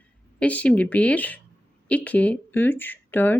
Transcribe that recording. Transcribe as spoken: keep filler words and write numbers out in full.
Ve şimdi bir, iki, üç, dört.